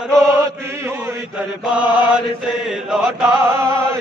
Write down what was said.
रोती हुई दरबार से लौटा।